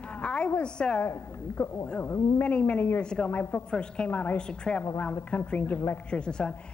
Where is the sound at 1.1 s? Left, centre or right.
Left.